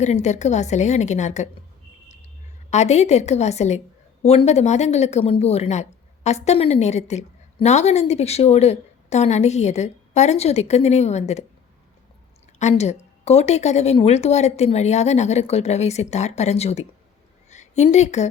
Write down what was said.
நகரின் தெற்கு வாசலை அணுகினார்கள். அதே தெற்கு வாசலை 9 மாதங்களுக்கு முன்பு ஒரு நாள் அஸ்தமன நேரத்தில் நாகநந்தி பிக்ஷுவோடு தான் அணுகியது பரஞ்சோதிக்கு நினைவு வந்தது. அன்று கோட்டை கதவின் உள்துவாரத்தின் வழியாக நகருக்குள் பிரவேசித்தார் பரஞ்சோதி. இன்றைக்கு